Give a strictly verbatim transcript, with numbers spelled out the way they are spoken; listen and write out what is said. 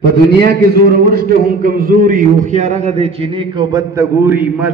په دنیا کې زورور شته هم کمزوري، هوښیار هغه دی چې نیک او بد ته ګوري. مال.